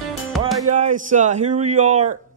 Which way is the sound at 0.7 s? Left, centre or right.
Right.